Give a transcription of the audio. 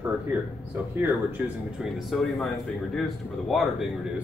Occur here. So here we're choosing between the sodium ions being reduced or the water being reduced.